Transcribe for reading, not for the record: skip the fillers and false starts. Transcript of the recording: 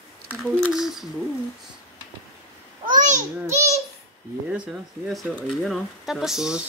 Boots. Yes, boots. Uy, Yes. Yes, oh, yes, oh, ayan oh. Tapos,